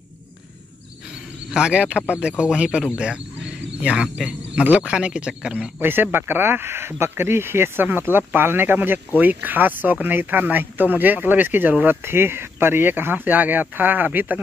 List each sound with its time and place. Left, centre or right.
1.5 s speech: centre
3.0 s cricket: centre
4.6 s speech: right
5.8 s speech: right